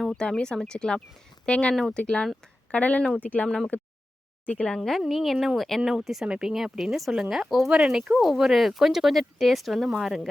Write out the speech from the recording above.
ஊற்றாமையும் சமைச்சிக்கலாம். தேங்காய் எண்ணெய் ஊற்றிக்கலாம், கடலெண்ணெய் ஊற்றிக்கலாம், நமக்கு ஊற்றிக்கலாங்க. நீங்கள் என்ன எண்ணெய் ஊற்றி சமைப்பீங்க அப்படின்னு சொல்லுங்கள். ஒவ்வொரு எண்ணெய்க்கும் ஒவ்வொரு கொஞ்சம் கொஞ்சம் டேஸ்ட் வந்து மாறுங்க.